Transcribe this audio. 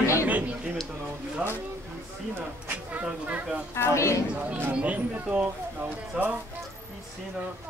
Аминь. Името на Отца и Сина и Святаго Духа. Аминь. Името на Отца и Сина.